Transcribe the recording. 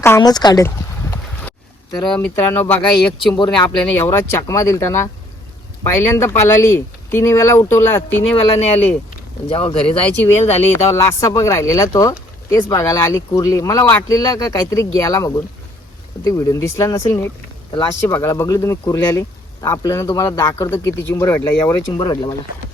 कामच काढेल. तर मित्रांनो बघा, एक चिंबोरने आपल्याला एवढा चकमा दिलता ना, पहिल्यांदा पळाली, तिन्ही वेळा उठवला, तिन्ही वेळा नाही आली. जेव्हा घरी जायची वेळ झाली तेव्हा लास्टचा पग राहिलेला तो, तेच बघायला आली कुर्ली. मला वाटलेलं का काहीतरी गेला मगून, पण ते व्हिडिओ दिसला नसेल नीट. तर लास्टची बघायला बघली तुम्ही कुर्ली आली. तर आपल्याला तुम्हाला दाखवतो किती चिंबर भेटला, एवढे चिंबर भेटला मला.